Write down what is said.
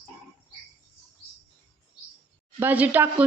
भाजी टाकून.